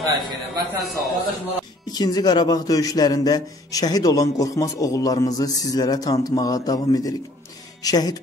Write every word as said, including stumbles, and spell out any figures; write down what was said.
Hər şeydə. Vətən sağ olsun. İkinci Qarabağ döyüşlərində şəhid olan qorxmaz oğullarımızı sizlərə tanıtmağa davam edirik. Şəhid.